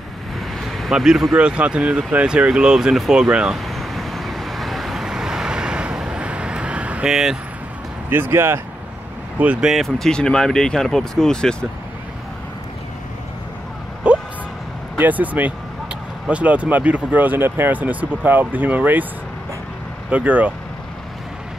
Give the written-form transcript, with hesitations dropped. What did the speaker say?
My beautiful girls, continental planetary globes in the foreground. And this guy who was banned from teaching the Miami-Dade County Public School System. Oops. Yes, it's me. Much love to my beautiful girls and their parents and the superpower of the human race, the girl.